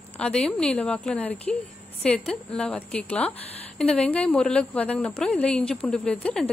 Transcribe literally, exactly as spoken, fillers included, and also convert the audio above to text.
அதையும் நீல வாக்கில் நறுக்கி சேர்த்து நல்லா வதக்கிக்கலாம். இந்த வெங்காயம் ஓரளவுக்கு வதங்கினப்புறம் இதில் இஞ்சி பூண்டு விழுது ரெண்டு.